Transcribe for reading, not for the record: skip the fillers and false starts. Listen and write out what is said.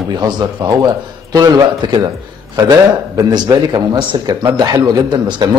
وبيهزر، فهو طول الوقت كده. فده بالنسبة لي كممثل كانت مادة حلوة جدا، بس كان.